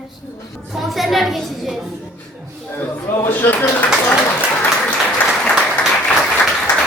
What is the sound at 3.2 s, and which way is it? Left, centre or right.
Speech, left.